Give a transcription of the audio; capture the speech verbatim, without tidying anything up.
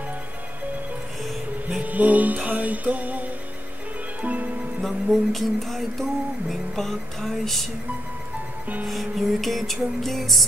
觅望太多，能望见太多，明白太少。如记长夜。